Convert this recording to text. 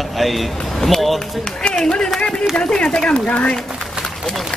係咁我。我哋大家俾啲掌聲啊！即刻唔該。咁啊。